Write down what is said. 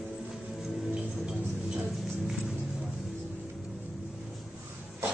(no speech)